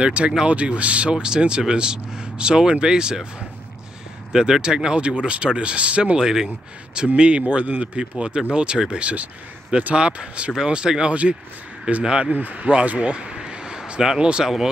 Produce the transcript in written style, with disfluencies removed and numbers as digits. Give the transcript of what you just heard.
Their technology was so extensive and so invasive that their technology would have started assimilating to me more than the people at their military bases. The top surveillance technology is not in Roswell. It's not in Los Alamos.